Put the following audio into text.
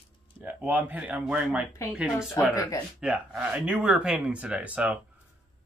Yeah. Well, I'm painting. I'm wearing my painting sweater. Okay, good. Yeah, I knew we were painting today, so.